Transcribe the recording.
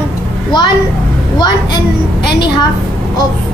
One and a half of.